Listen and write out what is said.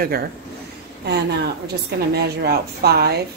Sugar. And we're just going to measure out 5.